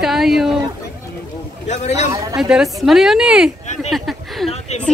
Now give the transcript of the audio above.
Kaayo. Ay, daras Marion eh.